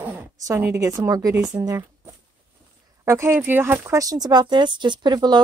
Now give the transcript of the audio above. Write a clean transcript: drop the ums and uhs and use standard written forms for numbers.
So I need to get some more goodies in there. Okay, if you have questions about this, just put it below.